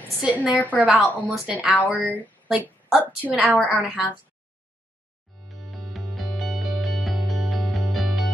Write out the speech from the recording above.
Sitting there for about almost an hour, like up to an hour, hour and a half.